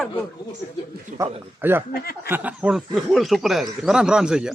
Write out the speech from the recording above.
ஐயா. கூழ் சூப்பராக இருக்கு. இவரான் பிரான்ஸ் ஐயா.